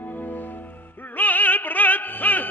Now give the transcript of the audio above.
L'ebbrezze.